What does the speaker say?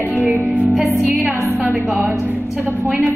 You pursued us, Father God, to the point of